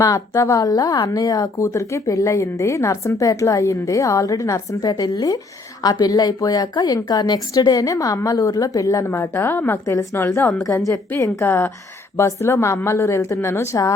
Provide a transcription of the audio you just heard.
మా అత్త వాళ్ళ అన్నయ్య కూతురికి పెళ్ళి అయ్యింది, నర్సంపేటలో అయ్యింది. ఆల్రెడీ నర్సంపేట వెళ్ళి ఆ పెళ్ళి అయిపోయాక ఇంకా నెక్స్ట్ డేనే మా అమ్మల ఊరిలో పెళ్ళి అనమాట, మాకు తెలిసిన వాళ్ళది. అందుకని చెప్పి ఇంకా బస్సులో మా అమ్మల ఊరు వెళ్తున్నాను.